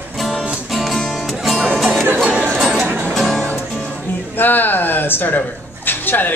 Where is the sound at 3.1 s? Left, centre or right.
Centre.